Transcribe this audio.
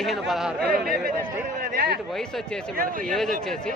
15-16 కిలోలు live weight వస్తాయి. వీటి వయసు వచ్చేసి మనకి ఏజ్ వచ్చేసి.